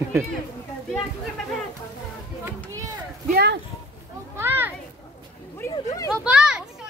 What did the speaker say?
Yeah, come get my bag. I'm here. Yeah. Robot. What are you doing? Robot.